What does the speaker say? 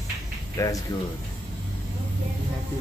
That's good.